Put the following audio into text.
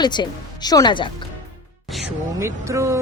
বলেছেন, শোনা যাক। সৌমিত্র।